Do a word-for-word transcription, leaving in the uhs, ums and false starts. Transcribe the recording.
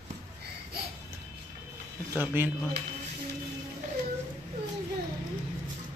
Ito, bin.